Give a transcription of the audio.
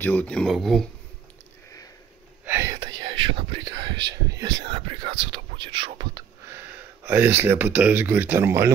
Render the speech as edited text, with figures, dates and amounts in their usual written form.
Делать не могу. А это я еще напрягаюсь. Если напрягаться, то будет шепот. А если я пытаюсь говорить нормально,